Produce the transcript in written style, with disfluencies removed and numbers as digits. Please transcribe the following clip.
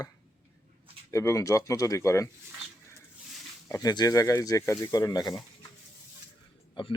এবং যত্ন যদি করেন, আপনি যে জায়গায় যে কাজই করেন না কেন, আপনি।